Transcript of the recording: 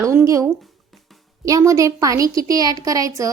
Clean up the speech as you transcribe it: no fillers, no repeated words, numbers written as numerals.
गाळून घेऊ. यामध्ये पाणी किती ॲड करायचं?